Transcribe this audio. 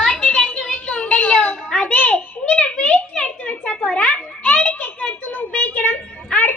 എന്റെ വീട്ടിലുണ്ടല്ലോ. അതെ, ഇങ്ങനെ വീട്ടിലെടുത്ത് വെച്ചാ പോരാ, ഇടയ്ക്കൊക്കെ എടുത്തൊന്ന് ഉപയോഗിക്കണം.